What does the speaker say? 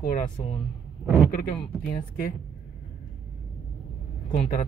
Corazón. Yo creo que tienes que contratar.